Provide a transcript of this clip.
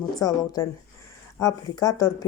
Mocował ten aplikator.